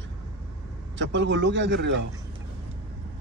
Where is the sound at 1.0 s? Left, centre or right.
Right.